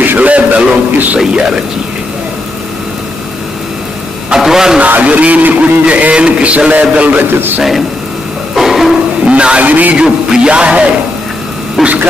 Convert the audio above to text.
किसलय दलों की सैया रची है। अथवा नागरी निकुंज एन किसलय दल रचित सैन, नागरी जो प्रिया है उसका।